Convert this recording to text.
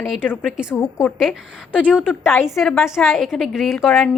এটার উপরে কিছু হুক করতে। তো যেহেতু টাইসের বাসা, এখানে গ্রিল করার।